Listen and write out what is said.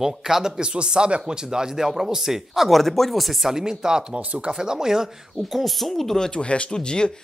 Bom, cada pessoa sabe a quantidade ideal para você. Agora, depois de você se alimentar, tomar o seu café da manhã, o consumo durante o resto do dia